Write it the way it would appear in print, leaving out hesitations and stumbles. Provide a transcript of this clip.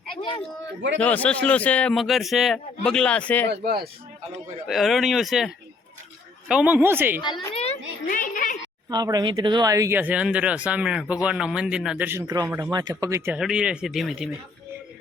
જો સસલું છે, મગર છે, બગલા છે, હરણિયું છે. ઉમંગ શું છે ઈ? આપણા મિત્ર જો આવી ગયા છે અંદર સ્વામિનારાયણ ભગવાનના મંદિરના દર્શન કરવા માટે. માથે પગથિયા ચડી રહ્યા છે ધીમે ધીમે.